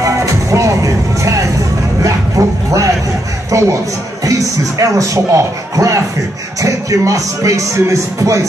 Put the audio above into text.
Bombing, tagging, lap book bragging, throw-ups, pieces, aerosol art, graphic, taking my space in this place.